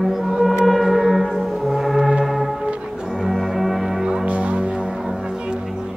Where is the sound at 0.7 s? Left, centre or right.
Centre.